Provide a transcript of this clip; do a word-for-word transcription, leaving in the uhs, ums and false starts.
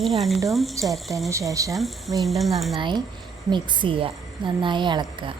ഈ രണ്ടും ചേർത്തതിന് ശേഷം വീണ്ടും നന്നായി മിക്സ് ചെയ്യുക, നന്നായി ഇളക്കുക.